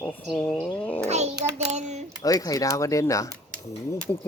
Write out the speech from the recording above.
โอ้โห ไข่กระเด็น เอ้ยไข่ดาวกระเด็นเหรอโอ้โหปุก